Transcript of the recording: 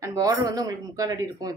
And border வந்து உங்களுக்கு முக்கால் அடி இருக்கும்.